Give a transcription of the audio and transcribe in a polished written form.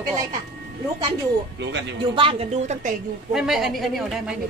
เป็นไรค่ะ รู้กันอยู่ รู้กันอยู่ อยู่บ้านก็ดูตั้งแต่อยู่ ไม่ อันนี้เอาได้ไหม